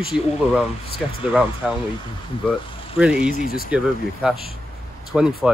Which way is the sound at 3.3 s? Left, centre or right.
Left.